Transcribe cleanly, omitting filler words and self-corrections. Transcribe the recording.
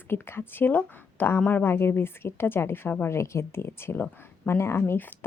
Biscuit খাচ্ছিল, তো আমার বাগের বিস্কিটটা জারিফ আবার রেখে দিয়েছিল। মানে আমি।